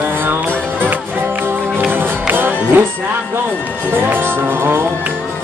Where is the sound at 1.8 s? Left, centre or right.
Right.